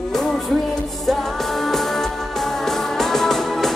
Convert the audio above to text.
Už viem sám.